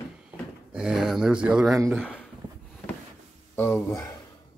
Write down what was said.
And there's the other end of